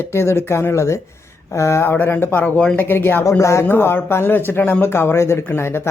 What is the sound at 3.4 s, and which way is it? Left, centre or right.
Speech, left.